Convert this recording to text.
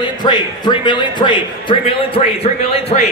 3, 3 million, 3, 3 million, 3, 3 million, 3.